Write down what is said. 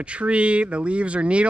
A tree, the leaves are needle.